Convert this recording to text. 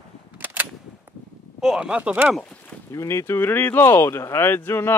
Oh, I'm out of ammo. You need to reload. I do not.